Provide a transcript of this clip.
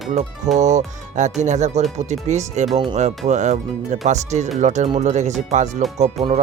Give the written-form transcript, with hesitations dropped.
1,03,000 করে প্রতি পিস এবং 5টির লটের মূল্য রেখেছি 5,15,000।